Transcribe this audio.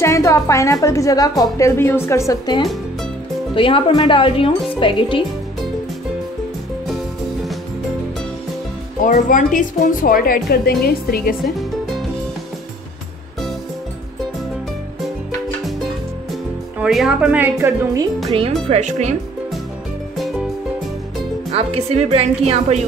चाहें तो आप पाइनएप्पल की जगह कॉकटेल भी यूज़ कर सकते हैं। तो यहाँ पर मैं डाल रही हूँ स्पैगेटी और 1 teaspoon salt add कर देंगे इस तरीके से। और यहाँ पर मैं ऐड कर दूँगी cream, fresh cream. आप किसी भी ब्रांड की यहाँ पर यूज़।